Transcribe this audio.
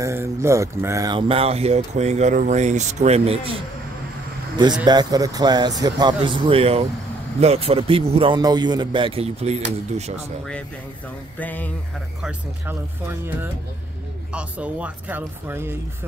And look, man, I'm out here, Queen of the Ring scrimmage. This back of the class, hip hop is real. Look, for the people who don't know you in the back, can you please introduce yourself? I'm Red Bangs Don't Bang out of Carson, California. Also Watts, California, you feel